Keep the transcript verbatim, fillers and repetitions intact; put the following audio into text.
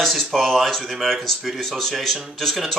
This is Paul Ides with the American Spooty Association. Just going to talk